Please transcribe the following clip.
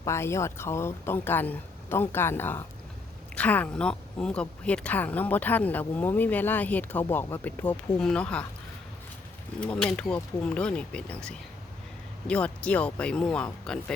ปลายยอดเขาต้องการ ข้างเนาะบุ๋มก็เฮ็ดข้างนำบ่ทันแล้วบุ๋มบ่มีเวลาเฮ็ดเขาบอกว่าเป็นถั่วพุ่มเนาะค่ะ มันบ่แม่นถั่วพุ่มเด้อนี่เป็นจั่งซี้ ยอดเกี่ยวไปมั่วกันไป